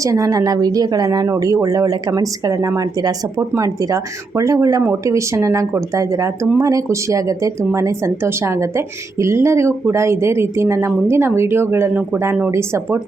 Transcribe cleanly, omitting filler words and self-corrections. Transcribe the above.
ಜನ ನನ್ನ ವೀಡಿಯೋಗಳನ್ನು ನೋಡಿ ಒಳ್ಳೆ ಒಳ್ಳೆ ಕಮೆಂಟ್ಸ್ಗಳನ್ನು ಮಾಡ್ತೀರಾ, ಸಪೋರ್ಟ್ ಮಾಡ್ತೀರಾ, ಒಳ್ಳೆ ಒಳ್ಳೆ ಮೋಟಿವೇಶನನ್ನು ಕೊಡ್ತಾ ಇದ್ದೀರಾ. ತುಂಬಾ ಖುಷಿಯಾಗುತ್ತೆ, ತುಂಬಾ ಸಂತೋಷ ಆಗುತ್ತೆ. ಎಲ್ಲರಿಗೂ ಕೂಡ ಇದೇ ರೀತಿ ನನ್ನ ಮುಂದಿನ ವೀಡಿಯೋಗಳನ್ನು ಕೂಡ ನೋಡಿ ಸಪೋರ್ಟ್.